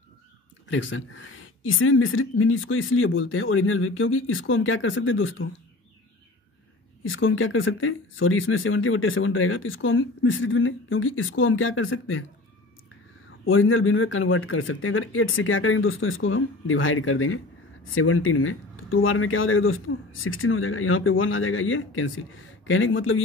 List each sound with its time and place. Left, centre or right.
0.7 s speech: left
7.0 s speech: left
13.5 s speech: left